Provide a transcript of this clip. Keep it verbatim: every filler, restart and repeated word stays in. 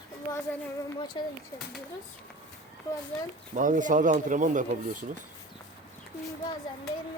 Bazen hemen maça da geçebiliyoruz. Bazen Bazen sahada antrenman da yapabiliyorsunuz. Bazen de.